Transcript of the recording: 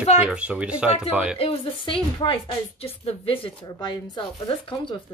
Clear, so we decided to buy it. It was the same price as just the Visitor by himself, and this comes with